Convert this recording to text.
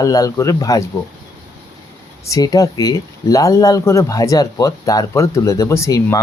লাল করে ভাজবো। সেটাকে লাল লাল করে ভাজার পর তারপরে তুলে দেবো সেই।